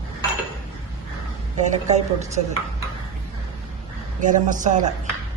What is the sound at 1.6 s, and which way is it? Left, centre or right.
Speech, right.